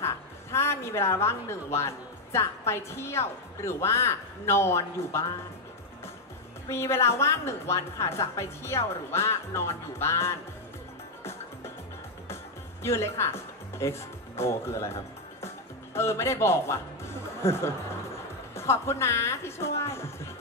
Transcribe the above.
ค่ะ ถ้ามีเวลาว่างหนึ่งวันจะไปเที่ยวหรือว่านอนอยู่บ้าน มีเวลาว่างหนึ่งวันค่ะ จะไปเที่ยวหรือว่านอนอยู่บ้าน ยืนเลยค่ะ XO คืออะไรครับ เออ ไม่ได้บอกว่ะ ขอบคุณนะที่ช่วย